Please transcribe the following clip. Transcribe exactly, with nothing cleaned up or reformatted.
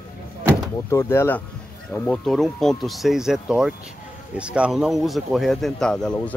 O motor dela é o motor um ponto seis E-Torque. Esse carro não usa correia dentada, ela usa